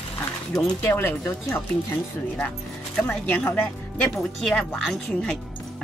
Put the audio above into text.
啊，溶掉了咗之後變成水啦。咁啊，然後咧呢部機咧完全係。